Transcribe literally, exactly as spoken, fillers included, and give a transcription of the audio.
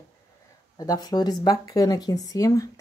Vai dar flores bacana aqui em cima.